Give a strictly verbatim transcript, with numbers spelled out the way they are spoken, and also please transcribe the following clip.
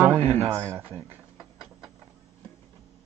Inniss. Only a nine, I think.